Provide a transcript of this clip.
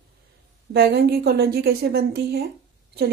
बैगन की कलौंजी कैसे बनती है, चलिए।